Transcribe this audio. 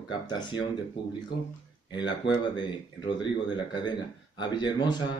Captación de público en la cueva de Rodrigo de la Cadena. A Villahermosa.